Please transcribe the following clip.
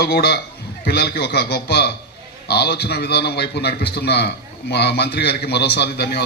కూడా పిల్లలకి ఒక గొప్ప ఆలోచన విధానం వైపు నడిపిస్తున్న మా మంత్రి గారికి మరోసారి ధన్యవాదాలు.